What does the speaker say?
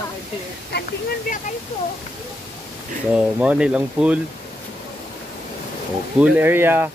Kantingon biya kayo ko. So, mao nilang pool. O, pool area.